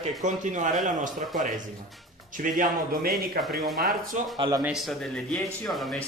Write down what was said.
Che continuare la nostra Quaresima. Ci vediamo domenica 1 marzo alla messa delle 10 o alla messa.